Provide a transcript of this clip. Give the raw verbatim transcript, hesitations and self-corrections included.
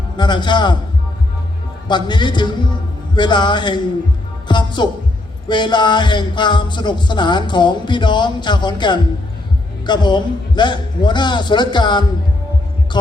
นานาชาติ บัดนี้ถึงเวลาแห่งความสุข เวลาแห่งความสนุกสนานของพี่น้องชาวขอนแก่น กับผมและหัวหน้าส่วนราชการ